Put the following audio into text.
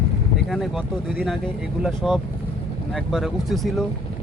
এখানে গত 2 দিন আগে এগুলা সব একবারে উঁচু ছিল।